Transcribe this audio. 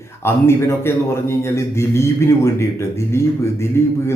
അന്ന് ഇവനൊക്കെ എന്ന് പറഞ്ഞു കഴിഞ്ഞാൽ ദിലീപിന് വേണ്ടിയിട്ട് ദിലീപ് ദിലീപ്.